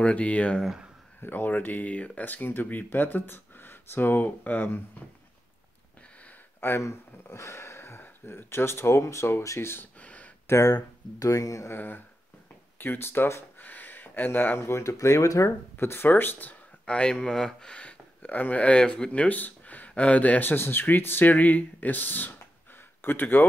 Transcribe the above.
Already asking to be petted. So I'm just home, so she's there doing cute stuff, and I'm going to play with her. But first, I have good news. The Assassin's Creed series is good to go.